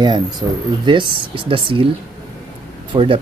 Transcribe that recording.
Ayan, so this is the seal for the